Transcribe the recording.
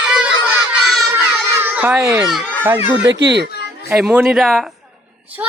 Fine fine, good. দেখি এই মনিরা।